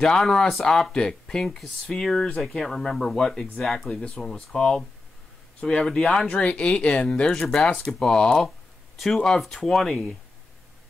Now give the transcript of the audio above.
Donruss Optic, Pink Spheres. I can't remember what exactly this one was called. So we have a DeAndre Ayton. There's your basketball. 2 of 20.